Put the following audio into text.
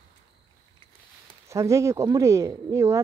삼색이 꽃무리.